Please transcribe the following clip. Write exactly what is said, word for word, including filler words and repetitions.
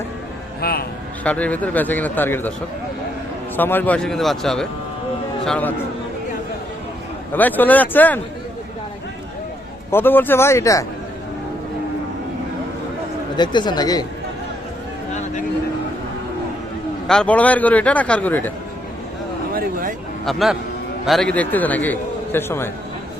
হ্যাঁ। ষাটের ভিতরে বেচা কিনা টার্গেট দর্শক। ছ মাস বয়সে কিন্তু বাচ্চা হবে, ষাঁড় বাচ্চা। এ ভাই চলে যাচ্ছেন? কত বলছে ভাই এটা? দেখতেছেন নাকি? কার বড় ভাইয়ের গরু এটা না কার গরু এটা? আমারই ভাই। আপনার ভাইরা কি দেখতেছে নাকি শেষ সময়?